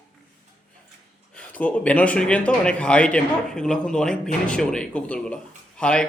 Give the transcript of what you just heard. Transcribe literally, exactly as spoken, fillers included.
তো বেনারসি কিন্তু অনেক হাই টেম্পার, এগুলো কিন্তু অনেক ভেনিসে ওড়ে এই কবুতরগুলো হাই।